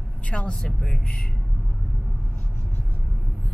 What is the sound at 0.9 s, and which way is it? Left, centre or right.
Speech, centre.